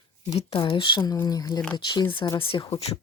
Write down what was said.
Вітаю, шановні глядачі! Зараз я хочу